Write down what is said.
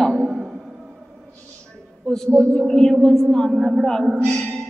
उसको चुगलियों का स्थान न बढ़ाओ।